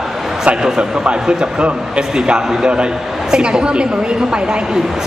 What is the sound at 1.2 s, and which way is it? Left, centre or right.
A man's voice, right.